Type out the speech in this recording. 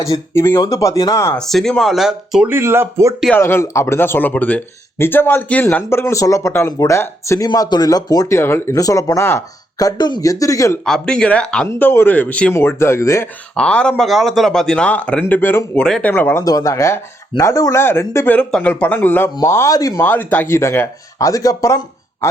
அஜித் இவங்க வந்து பார்த்தீங்கன்னா சினிமாவில் தொழிலில் போட்டியாளர்கள் அப்படின்னு தான் சொல்லப்படுது. நிஜ வாழ்க்கையில் நண்பர்கள் சொல்லப்பட்டாலும் கூட சினிமா தொழிலில் போட்டியாளர்கள், இன்னும் சொல்லப்போனால் கடும் எதிரிகள் அப்படிங்கிற அந்த ஒரு விஷயமும் ஓடிதான் இருக்குது. ஆரம்ப காலத்தில் பார்த்தீங்கன்னா ரெண்டு பேரும் ஒரே டைமில் வளர்ந்து வந்தாங்க. நடுவில் ரெண்டு பேரும் தங்கள் படங்களில் மாறி மாறி தாக்கிட்டாங்க. அதுக்கப்புறம்.